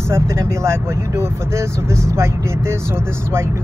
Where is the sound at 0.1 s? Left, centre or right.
Right.